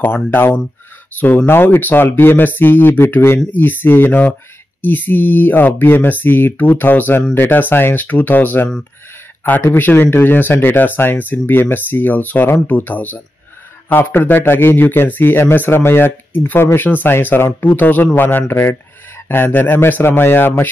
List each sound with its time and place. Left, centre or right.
0.0 s speech: left
9.8 s speech: left